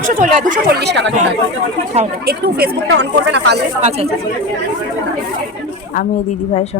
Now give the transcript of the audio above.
240 টাকা টোটাল। একটু ফেসবুকটা অন করবে না পারলে? আচ্ছা। আমি এই দিদিভাইয়ের সঙ্গে।